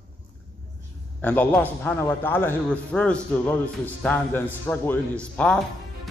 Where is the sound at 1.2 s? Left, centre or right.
Centre.